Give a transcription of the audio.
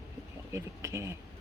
이렇게.